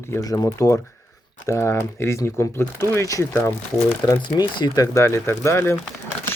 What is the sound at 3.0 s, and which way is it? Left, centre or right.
Speech, left.